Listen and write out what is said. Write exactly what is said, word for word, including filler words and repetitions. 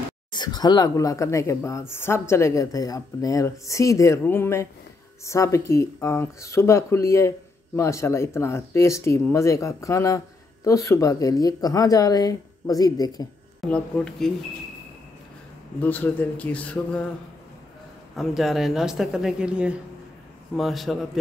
हल्ला गुल्ला करने के बाद सब चले गए थे अपने सीधे रूम में। सब की आंख सुबह खुली है। माशाल्लाह इतना टेस्टी मज़े का खाना। तो सुबह के लिए कहाँ जा रहे हैं, मज़ीद देखें। कोट की दूसरे दिन की सुबह हम जा रहे हैं नाश्ता करने के लिए। माशाल्लाह।